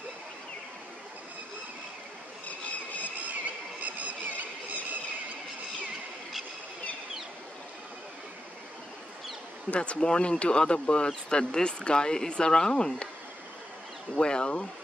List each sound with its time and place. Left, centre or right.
3.3 s a sound: right
9.7 s speech: left
14.1 s speech: left